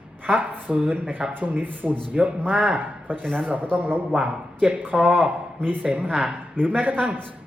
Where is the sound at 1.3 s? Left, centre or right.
Right.